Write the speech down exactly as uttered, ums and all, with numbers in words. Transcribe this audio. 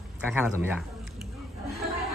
刚看的怎么样？